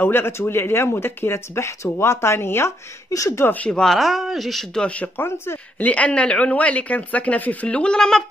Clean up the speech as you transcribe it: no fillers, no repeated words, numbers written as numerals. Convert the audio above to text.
اولا غتولي عليها مذكره بحث وطنية، يشدوها في شي barrage، يشدوها في شي قنت، لأن العنوان اللي كانت ساكنة فيه في الأول راه ما.